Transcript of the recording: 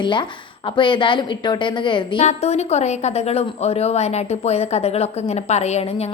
അപ്പോൾ ഏതായാലും ഇട്ടോട്ടെ എന്ന് കരുതി. നാത്തൂന് കുറേ കഥകളും ഓരോ വയനാട്ടിൽ പോയ കഥകളൊക്കെ ഇങ്ങനെ പറയാണ്. ഞങ്ങൾ.